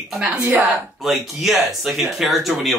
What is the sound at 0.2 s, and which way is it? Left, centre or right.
Speech, right.